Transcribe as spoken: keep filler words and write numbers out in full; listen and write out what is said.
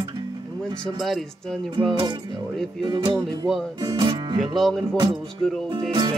And when somebody's done you wrong, or if you're the lonely one, you're longing for those good old days.